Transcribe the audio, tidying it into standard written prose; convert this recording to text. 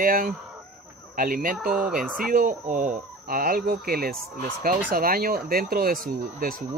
Vean alimento vencido o algo que les causa daño dentro de su.